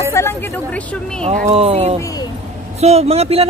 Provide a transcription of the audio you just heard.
Sa lang gyud og resume. Oo. CV. So mga pila.